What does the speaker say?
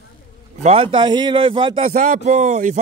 Falta Gilo y falta Sapo. Y